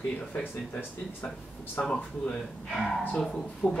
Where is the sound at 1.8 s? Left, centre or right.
Left.